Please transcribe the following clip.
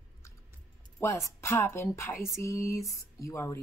What's poppin', Pisces? You already